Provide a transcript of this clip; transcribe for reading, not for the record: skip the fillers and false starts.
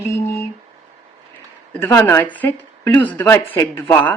Лінії. 12 плюс 22.